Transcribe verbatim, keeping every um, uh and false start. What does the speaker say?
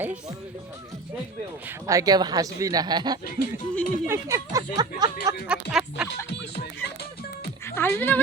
আর কেউ হাসবি না, হ্যাঁ। হাসবি না।